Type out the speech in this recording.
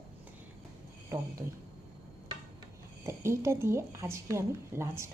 টক দই। তা এইটা দিয়ে আজকে আমি লাঞ্চটা।